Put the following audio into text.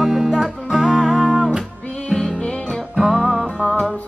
1,000 miles, be in your arms.